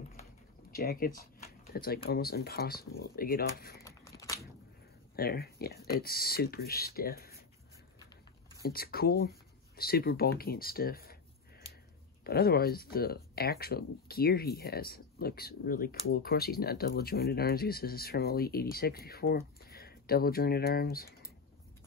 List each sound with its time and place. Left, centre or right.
0.2 s a sound: left
1.7 s speech: left
3.8 s a sound: centre
5.1 s speech: left
8.6 s speech: left
12.3 s speech: left